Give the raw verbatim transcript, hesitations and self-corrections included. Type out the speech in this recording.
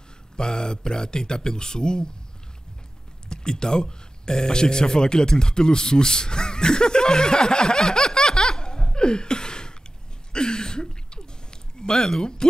Pra, pra tentar pelo Sul e tal. É... Achei que você ia falar que ele ia tentar pelo SUS. Mano, por